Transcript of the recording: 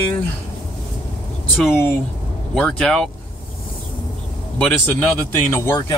To work out, but it's another thing to work out.